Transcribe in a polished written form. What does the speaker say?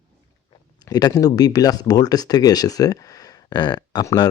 এটা কিন্তু B+ voltage থেকে এসেছে। আপনার।